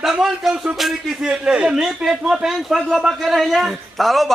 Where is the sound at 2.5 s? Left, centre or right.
Centre.